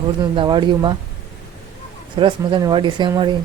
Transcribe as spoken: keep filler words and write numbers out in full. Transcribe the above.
ગોરધનના વાડીઓમાં. સરસ મજાની વાડી છે અમારી.